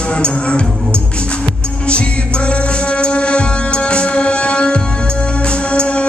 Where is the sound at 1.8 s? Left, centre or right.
Left.